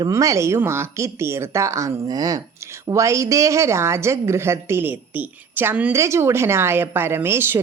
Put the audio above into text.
നിർമ്മലയുമാക്കി തീർത്ത അങ്ങ് വൈദേഹ രാജഗൃഹത്തിലെത്തി ചന്ദ്രചൂഢനായ പരമേശ്വരനെ.